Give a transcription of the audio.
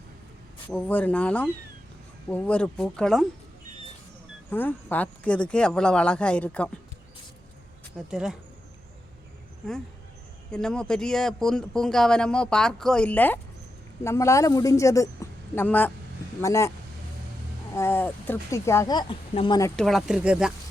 ஒவ்வொரு நாளும் ஒவ்வொரு பூக்களும் பார்க்கறதுக்கு அவ்வளோ அழகாக இருக்கும். பார்த்தீங்களா? என்னமோ பெரிய பூங்காவனமோ பார்க்கோ இல்லை, நம்மளால் முடிஞ்சது நம்ம மன திருப்திக்காக நம்ம நட்டு வளர்த்துருக்கிறது தான்.